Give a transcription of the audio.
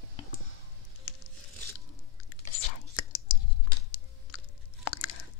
下一个。